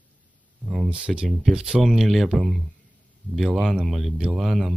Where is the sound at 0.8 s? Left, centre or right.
Right.